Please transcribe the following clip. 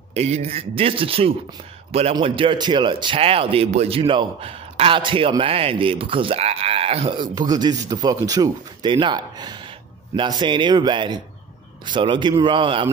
And this the truth. But I wouldn't dare tell a child it, but you know, I'll tell mine that because this is the fucking truth. They not. Not saying everybody. So don't get me wrong. I'm